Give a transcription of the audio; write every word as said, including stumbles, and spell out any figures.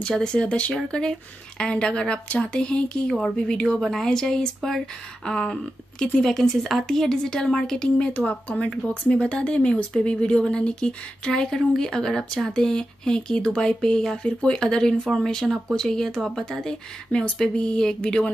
ज़्यादा से ज़्यादा शेयर करें। एंड अगर आप चाहते हैं कि और भी वीडियो बनाए जाए इस पर, आ, कितनी वैकेंसीज आती है डिजिटल मार्केटिंग में, तो आप कमेंट बॉक्स में बता दें, मैं उस पर भी वीडियो बनाने की ट्राई करूँगी। अगर आप चाहते हैं कि दुबई पे या फिर कोई अदर इन्फॉर्मेशन आपको चाहिए तो आप बता दें, मैं उस पर भी एक वीडियो।